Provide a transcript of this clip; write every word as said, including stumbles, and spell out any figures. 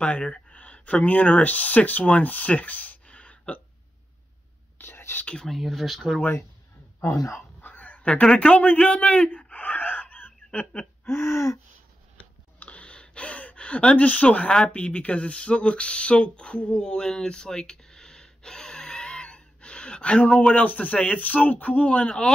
Spider from Universe six one six. Uh, did I just give my universe code away? Oh no. They're gonna come and get me! I'm just so happy because it looks so cool and it's like, I don't know what else to say. It's so cool and awesome.